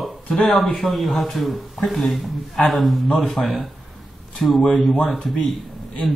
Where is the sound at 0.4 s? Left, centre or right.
Centre.